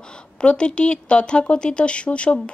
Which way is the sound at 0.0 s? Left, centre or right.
Centre.